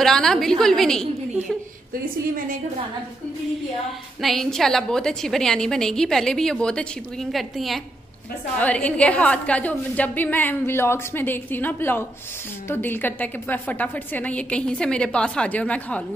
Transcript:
घबराना बिल्कुल भी नहीं। बिल्कुल भी नहीं है, तो इसलिए मैंने घबराना बिल्कुल भी नहीं किया। नहीं, इंशाल्लाह बहुत अच्छी बिरयानी बनेगी। पहले भी ये बहुत अच्छी कुकिंग करती हैं और इनके हाथ का जो जब भी मैं व्लॉग्स में देखती हूँ ना पुलाव, तो दिल करता है कि फटाफट से ना ये कहीं से मेरे पास आ जाए और मैं खा लूँ।